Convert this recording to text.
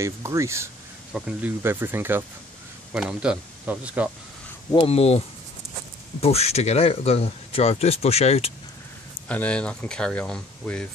Of grease so I can lube everything up when I'm done. So I've just got one more bush to get out. I've got to drive this bush out and then I can carry on with.